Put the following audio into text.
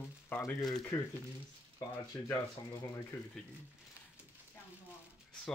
把那个客厅，把全家的床都放在客厅。像话吗？